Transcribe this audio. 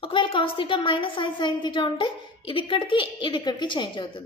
ఒకవేళ cos theta minus I sine theta ఉంటే ఇది ఇక్కడికి, ఇది ఇక్కడికి చేంజ్ అవుతుంది.